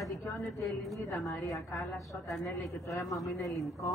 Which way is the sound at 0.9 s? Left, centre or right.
Left.